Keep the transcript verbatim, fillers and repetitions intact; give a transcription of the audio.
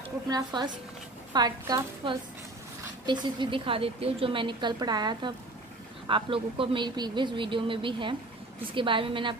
अपना first part का first passage भी दिखा देती हूँ जो मैंने कल पढ़ाया था आप लोगों को, मेरी प्रीवियस वीडियो में भी है, जिसके बारे में मैंने।